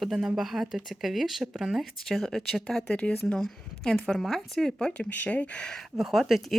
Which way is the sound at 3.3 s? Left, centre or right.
Centre.